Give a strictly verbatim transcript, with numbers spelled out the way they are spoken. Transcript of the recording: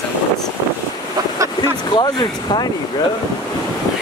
His claws are tiny, bro.